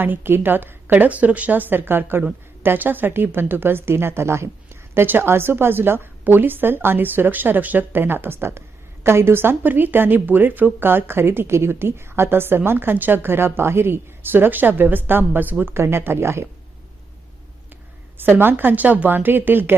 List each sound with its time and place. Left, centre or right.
0.0 s a woman's voice: right
15.7 s a woman's voice: right
18.2 s a woman's voice: right